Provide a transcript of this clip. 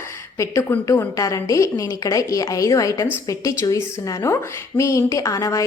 పెట్టుకుంటూ ఉంటారండి. నేను ఇక్కడ ఈ 5 ఐటమ్స్ పెట్టి చూపిస్తున్నాను. మీ ఇంటి ఆనవాయితీ.